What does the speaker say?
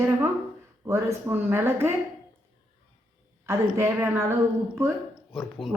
சீரகம், 1 ஸ்பூன் மிளகு, அதுக்கு தேவையான அளவு உப்பு, ஒரு பூண்டு.